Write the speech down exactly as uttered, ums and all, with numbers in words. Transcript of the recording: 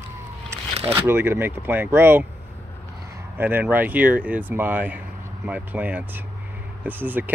That's really gonna make the plant grow. And then right here is my, my plant. This is a